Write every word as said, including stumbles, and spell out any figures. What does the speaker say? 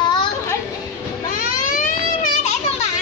À, hai để con.